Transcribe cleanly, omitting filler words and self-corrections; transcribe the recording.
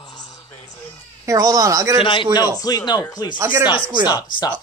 Here, hold on. I'll get her to squeal. No, please, no, please. I'll get her to squeal. Stop, stop.